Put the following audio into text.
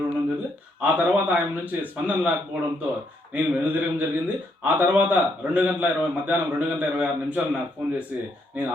జరిగింది. ఆ తర్వాత ఆయన నుంచి స్పందన లేకపోవడంతో నేను వెనుదిరగడం జరిగింది. ఆ తర్వాత 2:20 మధ్యాహ్నం 2:26 నాకు ఫోన్ చేసి నేను.